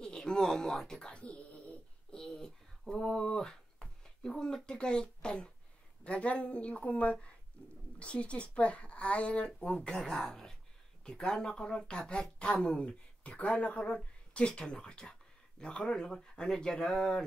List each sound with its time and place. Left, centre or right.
0.0 s speech: centre
1.0 s dog: left
2.1 s speech: centre
3.3 s a sound: centre
4.6 s speech: centre